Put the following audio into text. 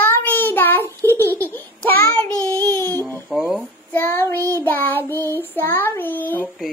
Sorry, Daddy. Sorry. Moko. Sorry, Daddy. Sorry. Okay.